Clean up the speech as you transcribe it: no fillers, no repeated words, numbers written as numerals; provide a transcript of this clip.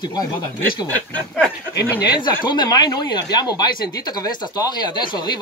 Qua e va dal vescovo. Eminenza, come mai noi abbiamo mai sentito che questa storia adesso arriva?